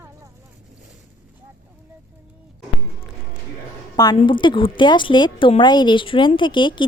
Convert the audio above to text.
পানবুড়িতে ঘুরতে আসলে তোমরা এই রেস্টুরেন্ট থেকে।